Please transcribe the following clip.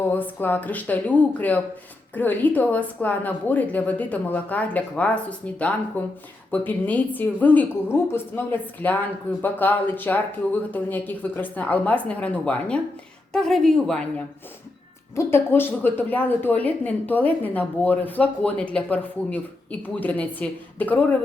Скла, кришталю, криолітового скла, набори для води та молока, для квасу, сніданку, попільниці. Велику групу становлять склянки, бокали, чарки, у виготовленні яких використано алмазне гранування та гравіювання. Тут також виготовляли туалетні набори, флакони для парфумів і пудрениці, декорові.